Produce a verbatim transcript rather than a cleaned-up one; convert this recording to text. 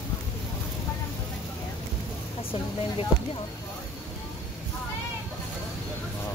Ah, sunod na yung likod niya, oh.